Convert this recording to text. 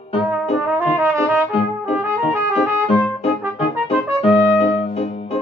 (no speech)